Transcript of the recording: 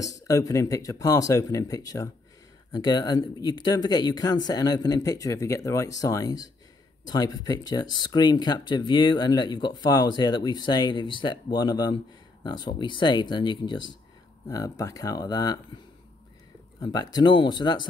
Opening picture, pass opening picture, and go. And you don't forget, you can set an opening picture if you get the right size, type of picture, screen capture view, and look, you've got files here that we've saved. If you select one of them, that's what we saved, and you can just back out of that and back to normal. So that's